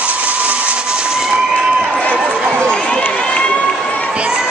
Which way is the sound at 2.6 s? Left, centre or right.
Left.